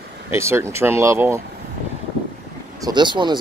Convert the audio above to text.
A certain trim level. So this one is